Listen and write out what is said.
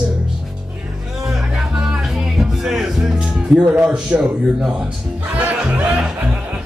You're at our show, you're not.